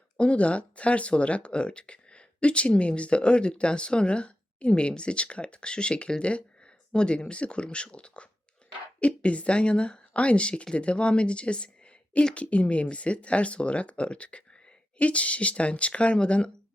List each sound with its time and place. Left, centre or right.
0.2 s speech: left
16.1 s speech: left